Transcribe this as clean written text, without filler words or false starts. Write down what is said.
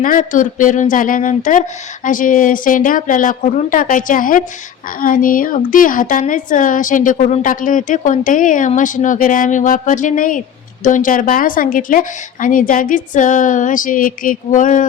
ना तूर पेरून झाल्यानंतर असे शेंडे आपल्याला खोडून टाकायचे आहेत आणि अगदी हातानेच शेंडे खोडून टाकले होते. कोणत्याही मशीन वगैरे आम्ही वापरली नाही. 2-4 बाया सांगितल्या आणि जागीच असे एक एक वळ.